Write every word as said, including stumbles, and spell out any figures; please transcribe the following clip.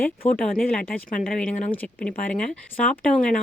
Photo வந்து இதில் attach பண்ணுறேன், வேணுங்கிறவங்க செக் பண்ணி பாருங்கள். சாப்பிட்டவங்க.